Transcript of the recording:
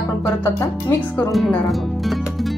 आपण परत आता मिक्स करून घेणार आहोत.